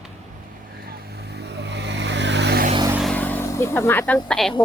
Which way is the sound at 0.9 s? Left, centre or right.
Right.